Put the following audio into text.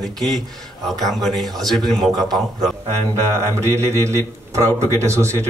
केही काम गर्ने अझै पनि मौका पाऊँ र And I'm really, really proud to get associated.